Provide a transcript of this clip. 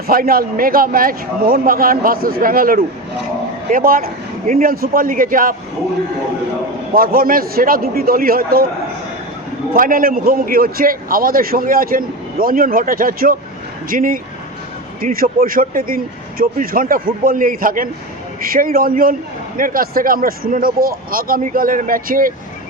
Final mega match Mohun Bagan versus Bengaluru. এবার Indian super লিগে যা পারফরমেন্স, সেরা দুটি দলই হয়তো ফাইনালে মুখোমুখি হচ্ছে। আমাদের সঙ্গে আছেন রঞ্জন ভট্টাচার্য, যিনি 365 দিন 24 ঘন্টা ফুটবল নিয়েই থাকেন। সেই রঞ্জনের কাছ থেকে আমরা শুনে নেব আগামীকালের ম্যাচে।